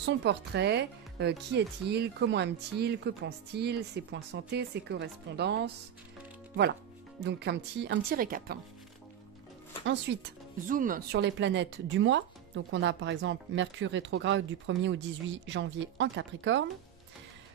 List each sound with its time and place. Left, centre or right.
0.0 s speech: right
7.2 s speech: right
10.1 s speech: right